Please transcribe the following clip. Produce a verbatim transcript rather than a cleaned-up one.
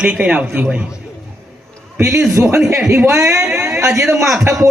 કઈ આવતી હોય, પેલી ઝોન હેઠી હોય, હજી તો માથા.